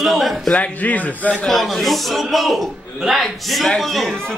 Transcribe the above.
Black Jesus. They call him Super Lou. Black Jesus. Super Lou.